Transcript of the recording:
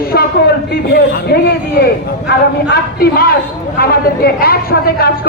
সকল বিভেদ ভেঙে দিয়ে আগামী 8টি মাস আমাদেরকে একসাথে কাজ।